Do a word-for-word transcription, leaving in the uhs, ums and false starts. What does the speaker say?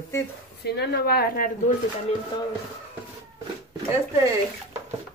Si no, no va a agarrar dulce también todo. Este.